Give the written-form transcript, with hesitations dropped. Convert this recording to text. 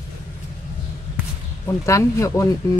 Und dann hier unten